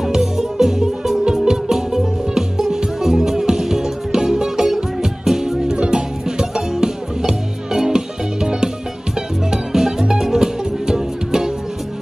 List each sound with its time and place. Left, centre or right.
0.0 s music: centre